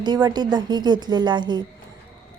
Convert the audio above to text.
अर्धी वाटी दही घेतलेलं आहे.